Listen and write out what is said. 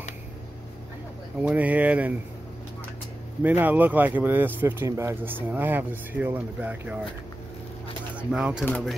I went ahead and it may not look like it, but it is 15 bags of sand. I have this hill in the backyard. This mountain of a